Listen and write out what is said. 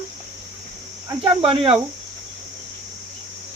અને કેમ બન્યું આવું?